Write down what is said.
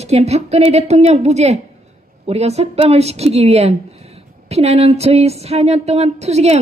시킨 박근혜 대통령 무죄 우리가 석방을 시키기 위한 피나는 저희 4년 동안 투쟁.